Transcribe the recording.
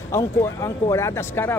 Ancoradas as